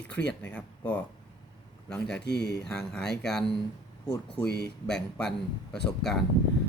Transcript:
เครียดนะครับ ก็ หลังจากที่ห่างหายการพูดคุยแบ่งปันประสบการณ์